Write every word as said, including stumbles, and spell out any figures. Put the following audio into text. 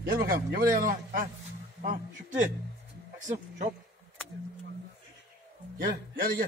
Gel bakalım. Gel buraya yanıma. Ha. Ha, şüpti. Taksim, şop. Gel, gel, gel.